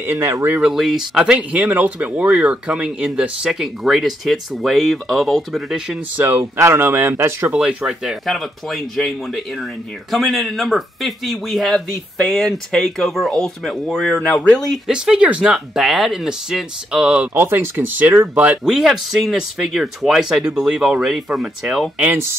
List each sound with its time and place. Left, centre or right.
0.0 s speech: right
0.6 s speech: centre
6.1 s speech: right
7.5 s speech: centre
14.9 s speech: centre
15.5 s speech: centre
17.3 s speech: right
18.7 s speech: centre
21.9 s speech: centre